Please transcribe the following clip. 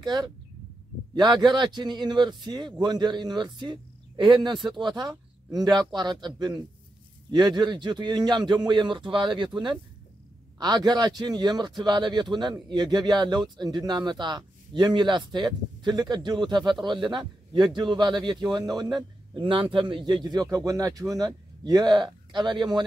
ቀር የሀገራችን ዩኒቨርሲቲ ጎንደር ዩኒቨርሲቲ ይሄንን ስጦታ እንዳያቋረጥብን የድርጅቱ እኛም ደግሞ የምርቱ ባለቤት ሆነን አገራችን የምርት ባለቤት ሆነን የገበያ ለውጥ እንድናመጣ የሚል አስተያየት ትልቅ እድሉ ተፈጥሮልናል። የእድሉ ባለቤት የሆነውነን እናንተም እየጊዜው ከጎናችሁ ነን። የቀበሌም ሆነ።